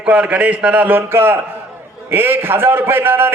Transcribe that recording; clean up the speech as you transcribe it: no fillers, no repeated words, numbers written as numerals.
गणेश नाना लोणकर 1000 रुपये नाना.